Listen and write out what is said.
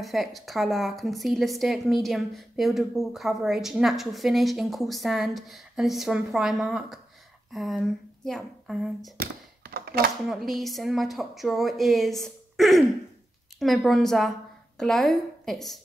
Perfect Colour Concealer Stick, medium buildable coverage, natural finish in cool sand, and this is from Primark. Yeah, and last but not least, in my top drawer is my bronzer Glow. It's